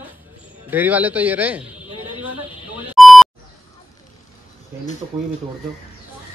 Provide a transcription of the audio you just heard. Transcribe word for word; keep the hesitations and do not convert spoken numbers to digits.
Dairy वाले तो ये रहे। तो कोई भी तोड़ दो।